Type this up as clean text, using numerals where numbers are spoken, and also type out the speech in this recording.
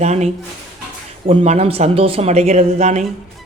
தானே? உன் மனம் சந்தோஷம் அடைகிறது தானே?